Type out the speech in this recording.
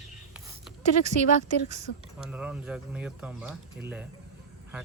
ತಿರುಗ್ಸು, ಇವಾಗ ತಿರುಗ್ಸು. ಒಂದು ರೌಂಡ್ ಜಗ್ ನೀರು ತೊಂಬ ಇಲ್ಲೇ.